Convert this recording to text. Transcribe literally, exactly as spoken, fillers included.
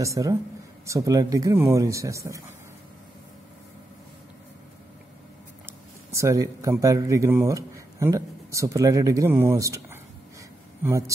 చేస్తారు, superlative degree more use చేస్తారు. Sorry, comparative degree more and superlative degree most. Much.